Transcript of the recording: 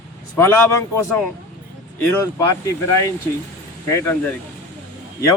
స్వలాభం కోసం ఈరోజు పార్టీ ఫిరాయించి చేయటం జరిగింది.